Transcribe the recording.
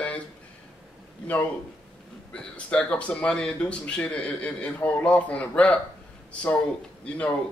Things, you know, stack up some money and do some shit and hold off on the rap. So, you know,